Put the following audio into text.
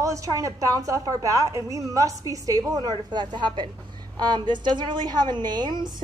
Ball is trying to bounce off our bat, and we must be stable in order for that to happen. This doesn't really have a name,